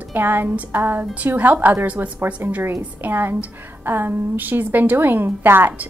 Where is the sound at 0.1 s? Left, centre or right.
Right.